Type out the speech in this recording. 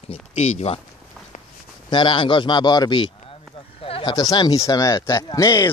Így van. Ne rángasd már, Barbie! Hát ezt nem hiszem el, te. Nézd!